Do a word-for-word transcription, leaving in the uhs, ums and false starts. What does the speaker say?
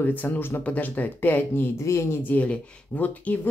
Нужно подождать пять дней, две недели. Вот и вы.